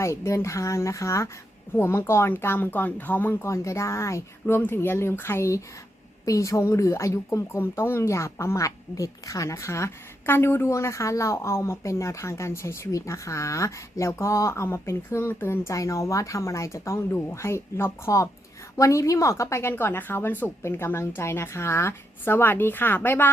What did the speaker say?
เดินทางนะคะ หัวมังกรกลางมังกรท้องมังกรก็ได้ รวมถึงอย่าลืมใคร ปีชงหรืออายุกลมๆต้องอย่าประมาทเด็ดขาดนะคะ การดูดวงนะคะเราเอามาเป็นแนวทางการใช้ชีวิตนะคะ แล้วก็เอามาเป็นเครื่องเตือนใจเนาะว่าทำอะไรจะต้องดูให้รอบคอบ วันนี้พี่หมอก็ไปกันก่อนนะคะ วันศุกร์เป็นกำลังใจนะคะ สวัสดีค่ะ บ๊ายบาย